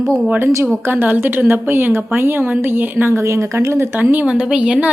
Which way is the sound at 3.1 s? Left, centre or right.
Right.